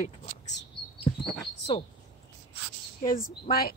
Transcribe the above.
It works. So here's my